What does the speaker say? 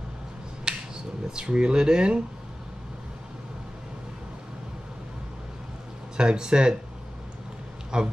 So let's reel it in. As I've said, I've